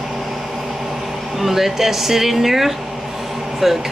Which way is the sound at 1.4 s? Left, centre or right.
Centre.